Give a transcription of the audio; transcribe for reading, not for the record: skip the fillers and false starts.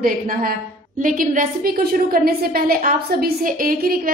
देखना है। लेकिन रेसिपी को शुरू करने से पहले आप सभी से एक ही रिक्वेस्ट।